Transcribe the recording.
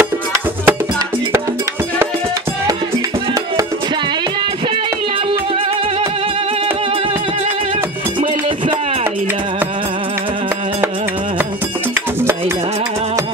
Sa i la, sa i la, wo. Mwen lé sa i la. Sa i la.